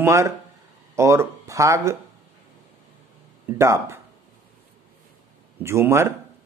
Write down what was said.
झूमर और फाग डाप, झूमर।